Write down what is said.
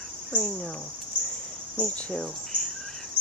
I know. Me too.